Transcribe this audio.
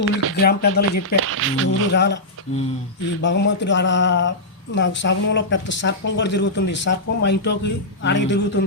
గ్రామ పెద్దలు చెప్పా, ఎవరు రాలా. ఈ భగవంతుడు ఆడ నాకు సభనంలో పెద్ద సర్పం కూడా తిరుగుతుంది. సర్పం మా ఇంట్లోకి ఆడికి తిరుగుతుంది.